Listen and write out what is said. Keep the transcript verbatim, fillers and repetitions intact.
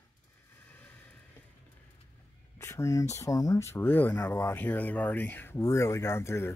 Transformers, really not a lot here. They've already really gone through their